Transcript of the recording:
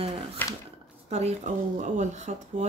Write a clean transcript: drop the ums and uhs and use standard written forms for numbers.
طريق أو أول خطوة.